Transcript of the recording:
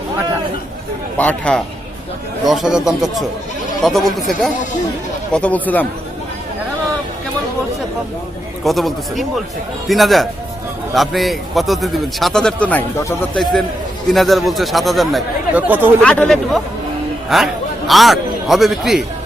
পাঠা। 10,000 দাম চাচ্ছ। কত বলতেছে এটা? কত বলছে দাম? কেবল বলছে কম। কত বলতেছে? তিন বলছে। 3,000। তা আপনি কততে দিবেন? 7,000 তো নাই। 10,000 চাইছেন, 3,000 বলছে, 7,000 নাই। তো কত হলে? 8 হলে দেবো। হ্যাঁ, 8 হবে বিক্রি?